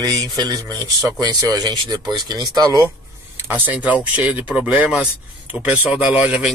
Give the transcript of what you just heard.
Ele infelizmente só conheceu a gente depois que ele instalou. A central cheia de problemas, o pessoal da loja vem.